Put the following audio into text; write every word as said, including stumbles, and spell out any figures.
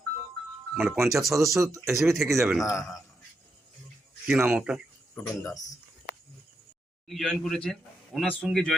মানে পঞ্চায়েত সদস্য হিসেবে থেকে যাবেন? হ্যাঁ হ্যাঁ। কি নাম আপনার? টুটন দাস। উনি জয়েন করেছেন, ওনার সঙ্গে জয়েন।